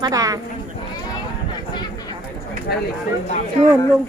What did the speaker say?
ป้าดา นู่นลุง